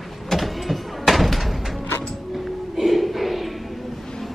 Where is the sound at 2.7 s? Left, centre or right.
Centre.